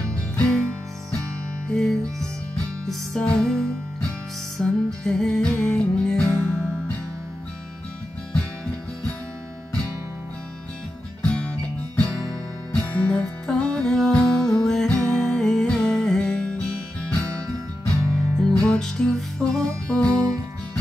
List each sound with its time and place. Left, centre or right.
1.7 s music: centre
11.2 s music: centre
12.7 s music: centre
17.8 s music: centre
20.1 s music: right